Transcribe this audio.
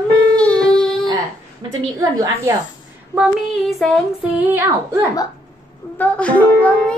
มี มันจะมีเอื้อนอยู่อันเดียวบ่มีแสงสีเอ้าเอื้อน บ่มี